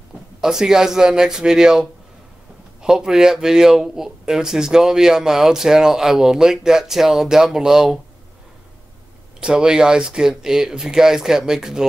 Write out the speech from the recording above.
I'll see you guys in the next video. Hopefully that video, which is going to be on my own channel, I will link that channel down below. So you guys can, if you guys can't make it to the